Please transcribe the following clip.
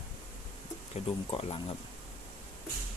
กระดุมเกาะหลังครับ